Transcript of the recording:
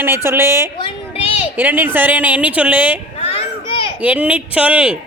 எண்ணை சொல்லு. 1. இரண்டின் சதுர எண்ணை எண்ணி சொல்லு. 4. எண்ணி சொல்.